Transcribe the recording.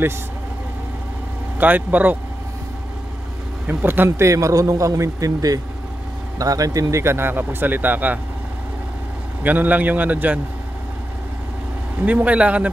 Kahit barok. Importante, marunong kang umintindi. Nakakaintindi ka, nakakapagsalita ka. Ganun lang yung ano dyan. Hindi mo kailangan ng